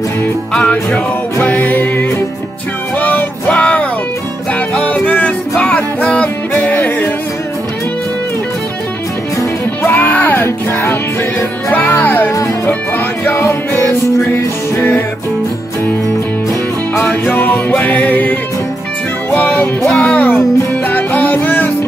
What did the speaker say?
On your way to a world that others might have missed. Ride, Captain, ride upon your mystery ship. On your way to a world that others